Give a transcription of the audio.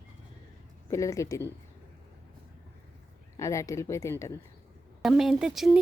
పిల్లలకి పెట్టింది, అది అటు వెళ్ళిపోయి తింటుంది. అమ్మ ఏం తెచ్చింది?